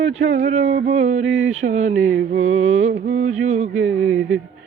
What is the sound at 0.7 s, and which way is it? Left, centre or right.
Music, right.